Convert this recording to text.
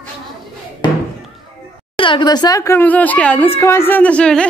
Evet arkadaşlar, kanalımıza hoş geldiniz. Kıvanç sen de şöyle.